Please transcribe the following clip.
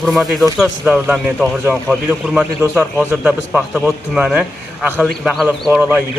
Hurmatli do'stlar, sizlar bilan men Tohirjon Qobilov. Hurmatli do'stlar, hozirda biz Paxtaobod tumani Ahillik mahalla fuqarolar.